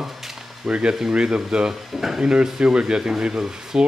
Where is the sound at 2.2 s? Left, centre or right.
Right.